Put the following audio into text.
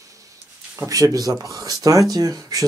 Вообще без запаха. Кстати, вообще